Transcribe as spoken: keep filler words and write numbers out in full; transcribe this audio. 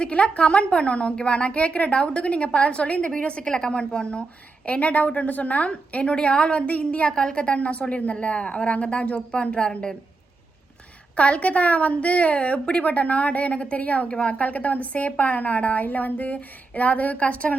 கீழே கமெண்ட் பண்ணணும், ஓகேவா? நான் கேட்குற டவுட்டுக்கு நீங்கள் பதில் சொல்லி இந்த வீடியோஸுக்கு கீழே கமெண்ட் பண்ணணும். என்ன டவுட்டுன்னு சொன்னால், என்னுடைய ஆள் வந்து இந்தியா கல்கத்தான்னு நான் சொல்லியிருந்தேன்ல, அவர் அங்கே தான் ஜாப் பண்ணுறாருண்டு. கல்கத்தா வந்து எப்படிப்பட்ட நாடு எனக்கு தெரியாது, ஓகேவா? கல்கத்தா வந்து சேஃபான நாடா, இல்லை வந்து ஏதாவது கஷ்டங்கள்?